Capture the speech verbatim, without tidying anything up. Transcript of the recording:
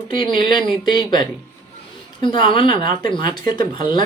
রুটি নিলে নিতেই পারি, কিন্তু আমার না রাতে মাছ খেতে ভাল লাগে।